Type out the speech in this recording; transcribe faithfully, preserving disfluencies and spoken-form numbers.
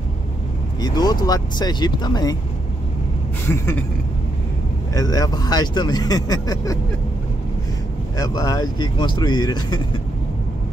E do outro lado de Sergipe também. É a barragem também. É a barragem que construíram.